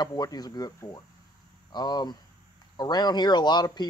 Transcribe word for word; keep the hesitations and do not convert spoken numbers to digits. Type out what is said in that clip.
What these are good for. Um, around here, a lot of people.